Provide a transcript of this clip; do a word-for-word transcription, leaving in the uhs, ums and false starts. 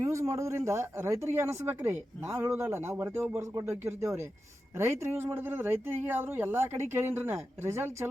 Use ಮಾಡೋದ್ರಿಂದ ರೈತರಿಗೆ ಅನಿಸ್ಬೇಕ್ರಿ. ನಾವು ಹೇಳೋದಲ್ಲ, ನಾವು ಬರ್ತೇವೆ, ಬರ್ದು ಕೊಟ್ಟು ಹೋಗಿರ್ತೇವೆ ರೀ. ರೈತರು ಯೂಸ್ ಮಾಡೋದ್ರಿಂದ ರೈತರಿಗೆ ಆದರೂ ಎಲ್ಲ ಕಡೆ ಕೇಳೀನ್ರಿ ನಾ, ರಿಸಲ್ಟ್ ಚಲೋ.